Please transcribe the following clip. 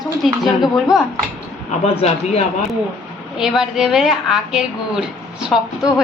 30 জনকে বলবো। আবার যাবি আবার। এবার দেবে আখের গুড়, শক্ত।